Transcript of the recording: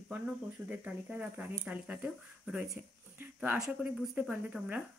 বিপন্ন পশুদের তালিকায় বা প্রাণীর তালিকাতেও রয়েছে। তো আশা করি বুঝতে পারলে তোমরা।